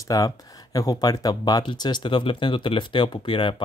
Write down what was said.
Έχω πάρει τα Battle Chest, εδώ βλέπετε είναι το τελευταίο που πήρα.